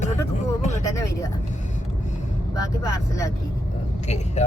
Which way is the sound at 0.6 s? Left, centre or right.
Centre.